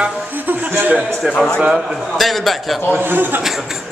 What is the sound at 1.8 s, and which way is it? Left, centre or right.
Speech, centre.